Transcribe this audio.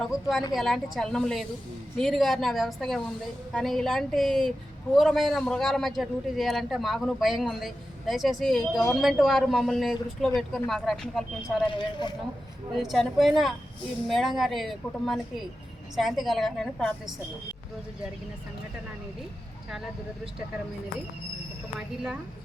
ప్రభుత్వానికి ఎలాంటి చలనం లేదు, నీరు గారిన వ్యవస్థగా ఉంది. కానీ ఇలాంటి క్రూరమైన మృగాల మధ్య డ్యూటీ చేయాలంటే మాకును భయంగా ఉంది. దయచేసి గవర్నమెంట్ వారు మమ్మల్ని దృష్టిలో పెట్టుకొని మాకు రక్షణ కల్పించాలని వేడుకుంటున్నాము. ఈ చనిపోయిన ఈ మేడం గారి కుటుంబానికి శాంతి కలగాలని ప్రార్థిస్తున్నాం. రోజు జరిగిన సంఘటన అనేది చాలా దురదృష్టకరమైనది. ఒక మహిళ.